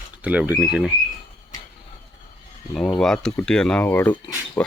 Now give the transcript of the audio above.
இதில் எப்படி நிற்கணும் நம்ம வாத்துக்குட்டியை நான் வாடு.